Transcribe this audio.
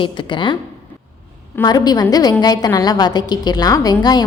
சேர்த்துக்கிறேன். மறுபடி வந்து வெங்காயத்தை நல்லா வதக்கிக்கலாம். வெங்காயம்